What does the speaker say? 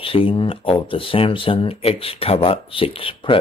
Unboxing of the Samsung XCover 6 Pro.